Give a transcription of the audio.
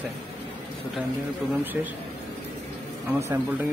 So time programme শেষ। আমার স্যাম্পলটা।